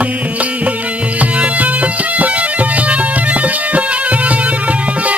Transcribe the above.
नहीं।